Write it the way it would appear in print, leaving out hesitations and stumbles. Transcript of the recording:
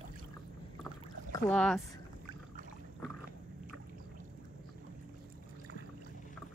Класс.